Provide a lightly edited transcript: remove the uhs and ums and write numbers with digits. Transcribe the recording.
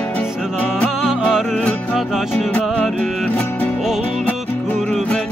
Sıla arkadaşları olduk gurbet.